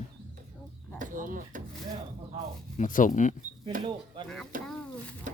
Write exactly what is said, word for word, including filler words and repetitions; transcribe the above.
หมักสม เป็นโรคอัน